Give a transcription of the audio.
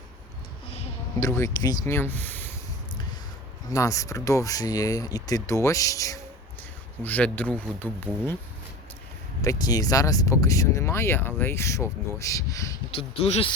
2 квітня. У нас продовжує йти дощ уже другу добу. Такі, зараз поки що немає, але йшов дощ. І тут дуже.